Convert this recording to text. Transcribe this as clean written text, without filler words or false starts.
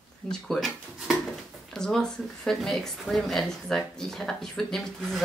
Finde ich cool. Sowas gefällt mir extrem, ehrlich gesagt. Ich würde nämlich diese